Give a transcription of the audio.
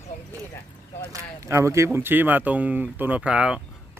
ของที่น่ะซอยมา เมื่อกี้ผมชี้มาตรงต้นมะพร้าว